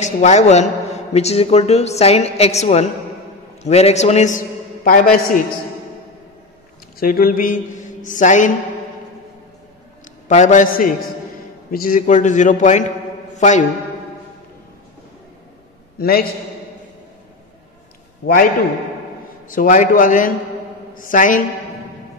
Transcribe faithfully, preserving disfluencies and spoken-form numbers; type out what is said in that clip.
Y one which is equal to sine x one, where x one is pi by six, so it will be sine pi by six, which is equal to zero point five. Next, y two, so y two again sine.